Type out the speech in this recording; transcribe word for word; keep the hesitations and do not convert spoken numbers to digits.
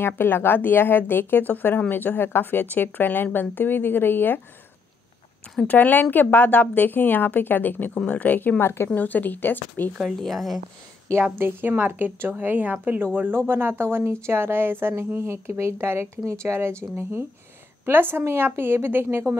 यहाँ पे लगा दिया है। देखें तो फिर हमें जो है काफ़ी अच्छी एक ट्रेंड लाइन बनती हुई दिख रही है। ट्रेंड लाइन के बाद आप देखें यहाँ पे क्या देखने को मिल रहा है कि मार्केट ने उसे रीटेस्ट भी कर लिया है। ये आप देखिए मार्केट जो है यहाँ पे लोअर लो बनाता हुआ नीचे आ रहा है। ऐसा नहीं है कि भाई डायरेक्ट ही नीचे आ रहा है, जी नहीं। प्लस हमें यहाँ पे ये भी देखने को।